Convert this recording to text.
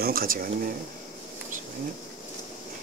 정확하지가 않네요. 잠시만요.